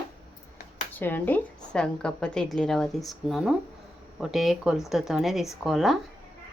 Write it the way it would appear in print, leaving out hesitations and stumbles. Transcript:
చూడండి, సగం కప్పు అయితే ఇడ్లీ రవ్వ తీసుకున్నాను. ఒకటే కొలతతోనే తీసుకోవాలా.